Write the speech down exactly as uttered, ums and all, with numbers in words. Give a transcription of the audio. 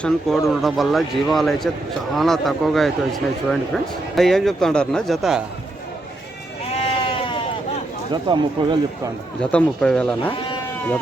Code ఉండడం వల్ల జీవాలు అయితే చాలా తక్కువగా అయితే వచ్చినాయి చూడండి ఫ్రెండ్స్. ఏం చెప్తా నా జత? జత ముప్పై వేలు చెప్తాను. జత ముప్పై వేలనా? జత.